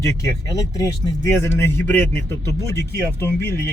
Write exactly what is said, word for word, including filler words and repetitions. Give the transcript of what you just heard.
Будь-яких електричних, дизельних, гібридних, тобто будь-які автомобілі.